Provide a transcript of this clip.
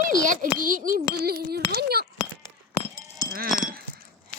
Lihat gigi ni boleh ronyok. Ha.